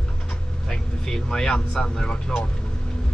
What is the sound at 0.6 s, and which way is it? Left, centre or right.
Speech, centre.